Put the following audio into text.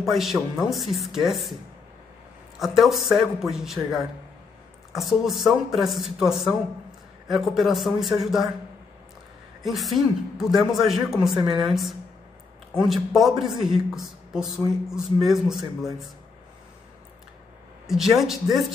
Compaixão não se esquece, até o cego pôde enxergar. A solução para essa situação é a cooperação em se ajudar. Enfim, pudemos agir como semelhantes, onde pobres e ricos possuem os mesmos semblantes. E diante deste